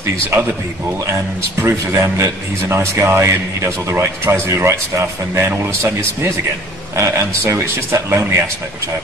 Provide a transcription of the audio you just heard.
These other people and prove to them that he's a nice guy and he does all the right, tries to do the right stuff, and then all of a sudden he disappears again. And so it's just that lonely aspect which I